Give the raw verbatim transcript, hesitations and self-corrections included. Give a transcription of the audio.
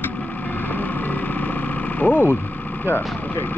Oh, yeah. Okay.